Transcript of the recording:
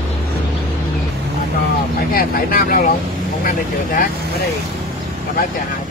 ก็ไปแค่สายน้ำแล้วลองของนั่นได้เจอแท้ไม่ได้ สบายเสียหาย